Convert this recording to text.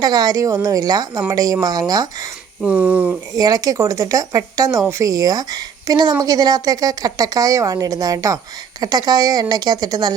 കാര്യമൊന്നുമില്ല. നമ്മുടെ ഈ മാങ്ങ ഇളക്കി കൊടുത്തിട്ട് പെട്ടെന്ന് ഓഫ് ചെയ്യുക. പിന്നെ നമുക്കിതിനകത്തേക്ക് കട്ടക്കായമാണ് ഇടുന്നത് കേട്ടോ. കട്ടക്കായ എണ്ണയ്ക്കകത്തിട്ട് നല്ല